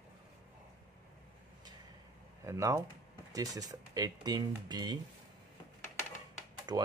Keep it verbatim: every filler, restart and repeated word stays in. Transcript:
And now this is eighteen B.